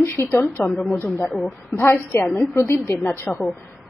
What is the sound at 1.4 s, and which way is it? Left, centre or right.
A woman's voice, left.